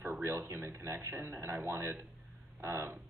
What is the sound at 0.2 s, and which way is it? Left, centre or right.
Speech, right.